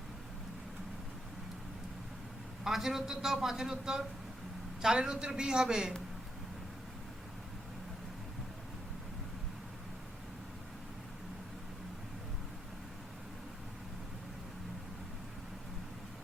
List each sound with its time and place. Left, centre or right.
2.6 s a man's voice: centre